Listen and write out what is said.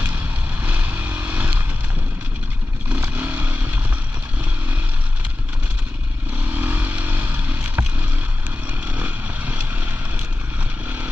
(no speech)